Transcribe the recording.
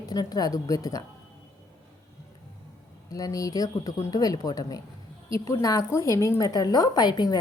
ఎత్తినట్టు రాదు ఉబ్బెత్తుగా. ఇలా నీట్గా కుట్టుకుంటూ వెళ్ళిపోవటమే. ఇప్పుడు నాకు హెమ్మింగ్ మెథడ్లో పైపింగ్.